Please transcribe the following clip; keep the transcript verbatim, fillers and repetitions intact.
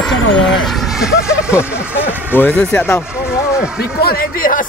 吓到我哎！我也是吓到。你关 engine。